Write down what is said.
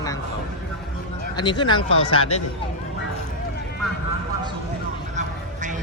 นางเฝ้า อันนี้คือนางเฝ้าศาสตร์ได้ดิ มาหาความสุขพี่น้องนะครับให้